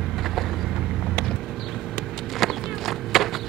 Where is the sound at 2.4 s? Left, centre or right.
Centre.